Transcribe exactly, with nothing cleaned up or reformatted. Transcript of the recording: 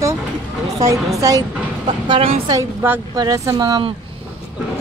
Ito, side, side, pa- parang side bag para sa mga.